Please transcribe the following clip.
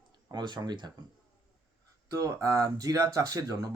আমাদের সঙ্গেই থাকুন। তো জিরা চাষের জন্য।